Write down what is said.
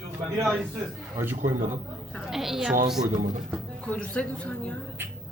Bir acısız. Acı koymadım. İyi. Soğan koydurmadım. Koydursaydın sen ya.